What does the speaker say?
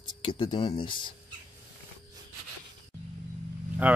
Let's get to doing this. All